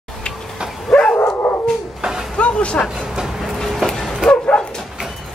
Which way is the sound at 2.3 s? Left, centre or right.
Left.